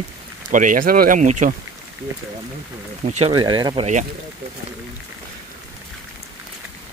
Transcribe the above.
Por allá se rodea mucho. Sí, se da mucho. Mucha rodeadera por allá.